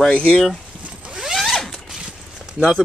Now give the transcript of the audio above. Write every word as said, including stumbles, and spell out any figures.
Right here. Nothing.